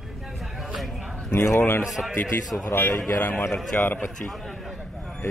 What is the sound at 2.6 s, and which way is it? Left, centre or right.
Speech, left.